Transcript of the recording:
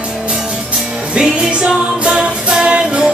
Wie Sommerfein.